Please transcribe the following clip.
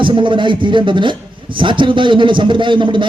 വിദ്യാഭ്യാസമുള്ളവനായി തീരേണ്ടതിന് സാക്ഷരത എന്നുള്ള സമ്പ്രദായം നമ്മുടെ.